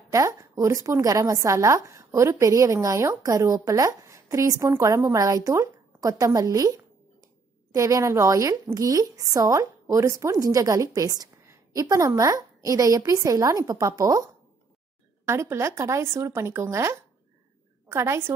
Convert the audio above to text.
ஒரு ஸ்பூன் கரம் மசாலா, ஒரு பெரிய வெங்காயம், கருவேப்பிலை, 3 ஸ்பூன் குழம்பு மிளகாய்த்தூள், கொத்தமல்லி, தேவையான oil, key, salt, ஒரு spoon ginger garlic paste. இப்போ நம்ம இதை எப்படி செய்யலாம்னு இப்போ பார்ப்போம். அடுப்பில் கடாய் சூடு பண்ணிக்கோங்க. கடாய் சூடு.